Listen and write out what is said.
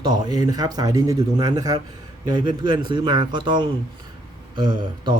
ต่อเองนะครับ สายดินจะอยู่ตรงนั้นนะครับไงเพื่อนๆซื้อมาก็ต้อง ต่อ